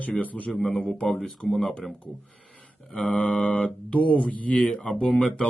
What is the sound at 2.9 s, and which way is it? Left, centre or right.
Mantra, left.